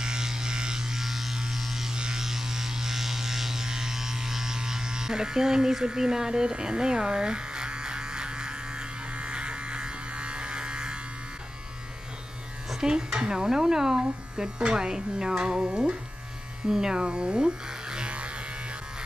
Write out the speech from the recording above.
I had a feeling these would be matted, and they are. Stay. No, no, no. Good boy. No. No.